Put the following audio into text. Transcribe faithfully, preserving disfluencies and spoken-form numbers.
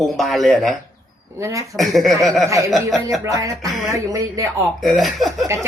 งบาลเลยอะนะ นั่นนะเขาถ่ายถ่าย เอ็ม วี ไว้เรียบร้อยแล้วตั้งแล้วยังไม่ได้ออก เออนะ กระจ